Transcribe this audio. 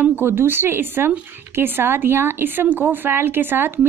को दूसरे इसम के साथ या इसम को फ़ैल के साथ।